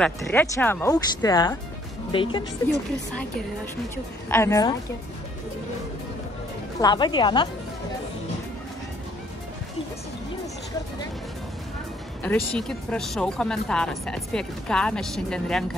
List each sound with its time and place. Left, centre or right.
0.0 s speech: centre
4.3 s speech: centre
6.8 s speech: centre
12.2 s speech: centre